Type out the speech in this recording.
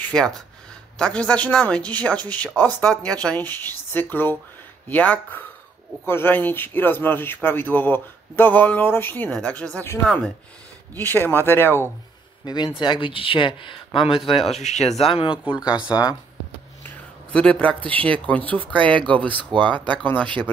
Świat. Także zaczynamy. Dzisiaj oczywiście ostatnia część z cyklu jak ukorzenić i rozmnożyć prawidłowo dowolną roślinę. Także zaczynamy. Dzisiaj materiał mniej więcej jak widzicie mamy tutaj oczywiście zamiokulkasa, który praktycznie końcówka jego wyschła. Tak ona się